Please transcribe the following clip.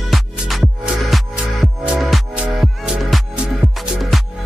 (no speech)